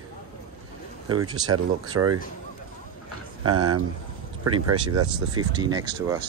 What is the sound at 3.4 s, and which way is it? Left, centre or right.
Speech, right.